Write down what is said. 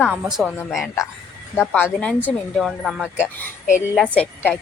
താമസമൊന്നും വേണ്ട. ഇതാ 15 മിനിറ്റ് കൊണ്ട് നമുക്ക് എല്ലാം സെറ്റാക്കി.